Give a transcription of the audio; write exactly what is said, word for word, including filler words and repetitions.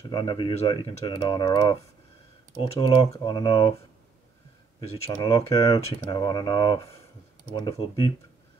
I never use that, you can turn it on or off. Auto lock, on and off. Busy channel lockout, you can have on and off. The wonderful beep.